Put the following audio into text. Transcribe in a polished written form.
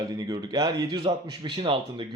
Gördük. Eğer 765'in altında